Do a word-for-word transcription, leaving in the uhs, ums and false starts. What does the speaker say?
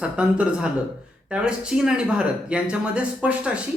स्वतंत्र झालं, त्यावेळेस चीन आणि भारत यांच्यामध्ये स्पष्ट अशी.